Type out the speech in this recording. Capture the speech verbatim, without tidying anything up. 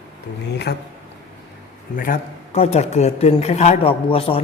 ตรงนี้ครับ เห็นไหมครับ ก็จะเกิดเป็นคล้ายๆ ดอกบัวซ้อน